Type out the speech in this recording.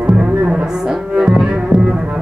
Coração, meu bem.